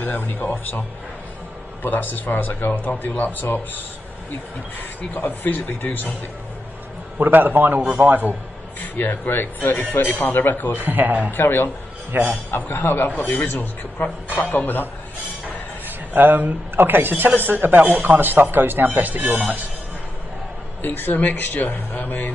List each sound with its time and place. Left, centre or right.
0.0 s speech: left
5.1 s speech: left
7.2 s speech: right
8.8 s speech: left
10.8 s speech: right
11.3 s a man's voice: left
12.1 s speech: right
12.4 s speech: left
16.1 s speech: right
20.8 s speech: left